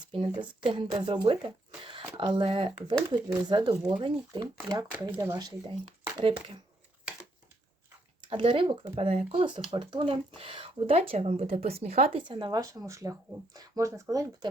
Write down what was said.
Встигнете зробити, але ви будете задоволені тим, як пройде ваш день. Рибки. А для рибок випадає колесо фортуни. Удача вам буде посміхатися на вашому шляху. Можна сказати, буде.